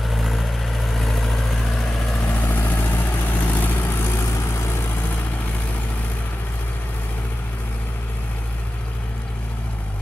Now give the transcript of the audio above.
(no speech)